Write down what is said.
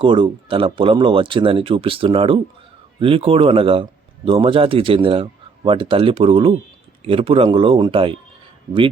Code తన పొలంలో వచ్చిందని చూపిస్తున్నాడు. ఉల్లికోడు అనగా దోమజాతికి చెందిన వాటి తల్లి పురుగులు ఎరుపు రంగులో ఉంటాయి.